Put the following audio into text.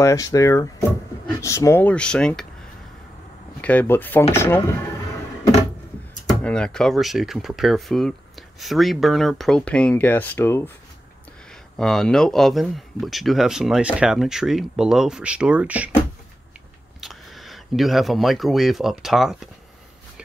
There. Smaller sink, okay, but functional. And that cover so you can prepare food. 3-burner propane gas stove. No oven, but you do have some nice cabinetry below for storage. You do have a microwave up top.